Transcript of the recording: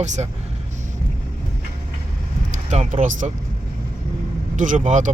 Там просто дуже багато.